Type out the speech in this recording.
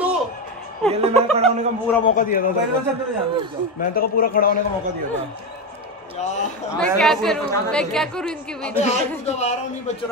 ये ले, मैंने खड़ा होने का पूरा मौका दिया था तेरे को। मैंने तेरे को पूरा खड़ा होने का मौका दिया था। मैं क्या करूं, मैं क्या करूं इनके बीच में?